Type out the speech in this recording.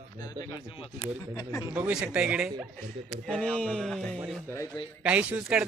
बघू शकता इकडे आणि काही शूज काढ.